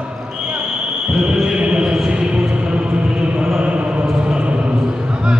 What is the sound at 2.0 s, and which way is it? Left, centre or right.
Music, right.